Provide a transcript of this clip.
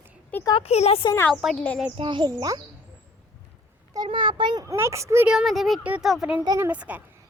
Peacock hill असं नाव पडलेलं आहे त्या हिलला. तर मग आपण नेक्स्ट व्हिडिओमध्ये भेटू, तोपर्यंत नमस्कार.